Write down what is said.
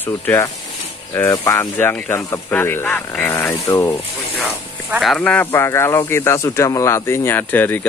Sudah panjang dan tebel. Nah, itu. Karena apa? Kalau kita sudah melatihnya dari